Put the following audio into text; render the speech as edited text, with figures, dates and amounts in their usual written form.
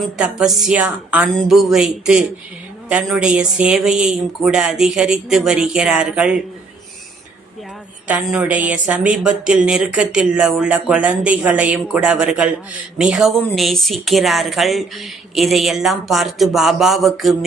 தபஸ்யா அன்பு வைத்து தன்னுடைய சேவையையும் கூட அதிகரித்து வருகிறார்கள். தன்னுடைய சமீபத்தில் நெருக்கத்தில் உள்ள குழந்தைகளையும் கூட அவர்கள் மிகவும் நேசிக்கிறார்கள். இதையெல்லாம் பார்த்து பாபாவுக்கு.